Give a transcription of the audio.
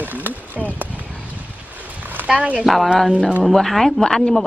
Bà bảo là vừa hái vừa ăn nhưng mà.